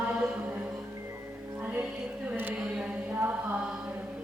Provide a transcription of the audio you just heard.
മുതൽ അരക്കെട്ട് വരെയുള്ള എല്ലാ ഭാഗങ്ങളും.